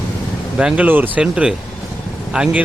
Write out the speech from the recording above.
பெங்களூர் சென்று அங்கிருந்து.